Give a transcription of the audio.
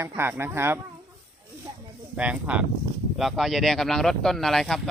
งผักนะครับ แปลงผัก แล้วก็ยายแดงกำลังรดต้นอะไรครับ